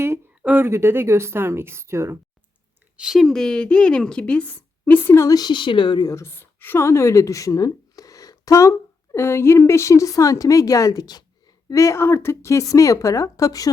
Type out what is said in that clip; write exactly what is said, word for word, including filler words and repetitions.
Örgüde de göstermek istiyorum. Şimdi diyelim ki biz misinalı şiş ile örüyoruz. Şu an öyle düşünün. Tam yirmi beşinci santime geldik ve artık kesme yaparak kapüşon